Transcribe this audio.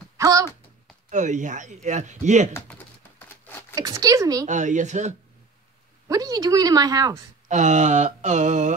Hello? Yeah. Excuse me. Yes, sir? What are you doing in my house?